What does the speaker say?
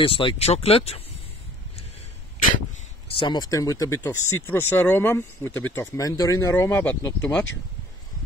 It's like chocolate. Some of them with a bit of citrus aroma, with a bit of mandarin aroma, but not too much.